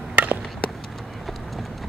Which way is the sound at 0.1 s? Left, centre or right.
Right.